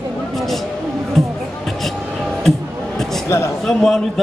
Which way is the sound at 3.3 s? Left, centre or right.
Left.